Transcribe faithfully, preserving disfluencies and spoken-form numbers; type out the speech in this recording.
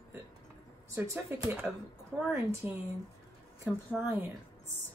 Certificate of Quarantine Compliance.